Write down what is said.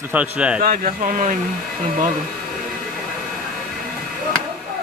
To touch that. That's why I'm not even gonna bother.